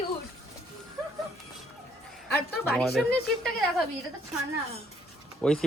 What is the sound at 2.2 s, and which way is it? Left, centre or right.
Speech, centre.